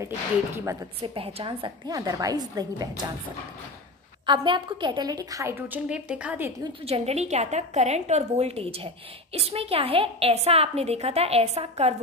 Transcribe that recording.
Gate की मदद से पहचान सकते हैं, अदरवाइज नहीं पहचान सकते। अब मैं आपको catalytic hydrogen wave दिखा देती हूँ। तो जनरली क्या था, करंट और वोल्टेज है, इसमें क्या है, ऐसा आपने देखा था, ऐसा कर्व।